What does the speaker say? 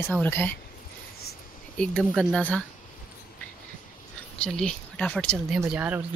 ऐसा हो रखा है, एकदम गंदा सा। चलिए फटाफट चलते हैं बाजार और।